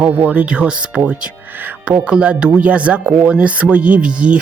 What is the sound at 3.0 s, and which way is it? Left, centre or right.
Speech, right.